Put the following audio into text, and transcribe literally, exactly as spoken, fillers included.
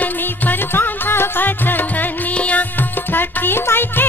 पर बांधा चंदनिया छठी माई के।